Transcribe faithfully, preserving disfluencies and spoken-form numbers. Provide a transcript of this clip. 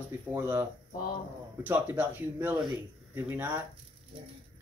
Before the Fall. We talked about humility, did we not? Yes.